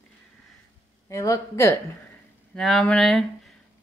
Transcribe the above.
They look good. Now I'm going to